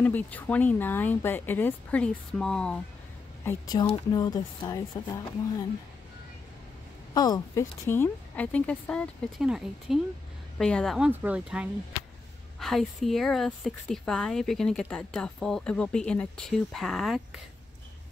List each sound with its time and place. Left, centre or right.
0.0 s speech: centre
3.4 s speech: centre
7.2 s speech: centre